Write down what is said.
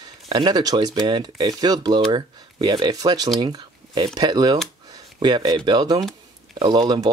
Another Choice Band, a Field Blower, we have a Fletchling, a Petlil, we have a Beldum, a Alolan.